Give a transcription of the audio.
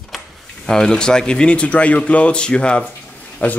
How it looks like. If you need to dry your clothes, you have as